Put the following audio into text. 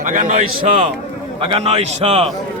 বাগা 900, বাগা 900।